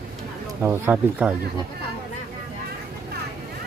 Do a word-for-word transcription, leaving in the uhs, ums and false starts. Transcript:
เราขายปิ้งไก่อยู่บ่